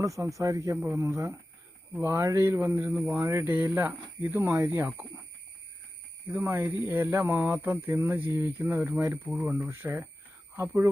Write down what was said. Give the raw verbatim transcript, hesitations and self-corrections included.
നമ്മൾ സംസാരിക്കാൻ പോകുന്നത് വാഴയിൽ വന്നിരുന്ന് വാഴയുടെ ഇല ഇതുമാതിരി ആക്കും. ഇതുമാതിരി ഇല മാത്രം തിന്ന് ജീവിക്കുന്ന ഒരുമാതിരി പുഴുവുണ്ട്. പക്ഷേ ആ പുഴു.